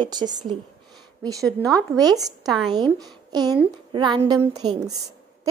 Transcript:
Judiciously. We should not waste time in random things.